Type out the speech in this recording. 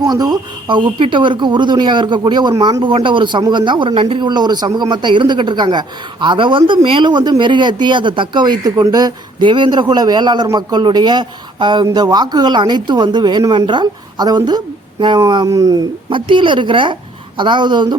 வந்து ஒப்பிட்டவருக்கு உறுதுணையாக இருக்கக்கூடிய ஒரு மாண்பு கொண்ட ஒரு சமூகம் தான், ஒரு நன்றி உள்ள ஒரு சமூகமாக தான் இருந்துக்கிட்டு இருக்காங்க. அதை வந்து மேலும் வந்து மெருகேற்றி அதை தக்க வைத்து கொண்டு தேவேந்திரகுல வேளாளர் மக்களுடைய இந்த வாக்குகள் அனைத்தும் வந்து வேணுமென்றால் அதை வந்து மத்தியில் இருக்கிற, அதாவது வந்து